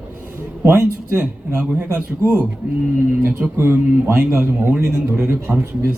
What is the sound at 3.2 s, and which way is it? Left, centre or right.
A man's voice, right.